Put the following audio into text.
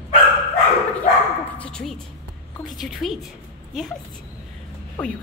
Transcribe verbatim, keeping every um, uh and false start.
Go get your treat. Go get your treat. Yes. Oh, you.